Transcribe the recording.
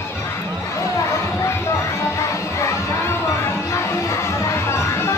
令和6年度小松祭り北の方夏祭り、ただいま。